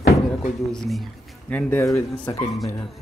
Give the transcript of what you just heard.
मेरा कोई यूज़ नहीं है। And there is second mirror.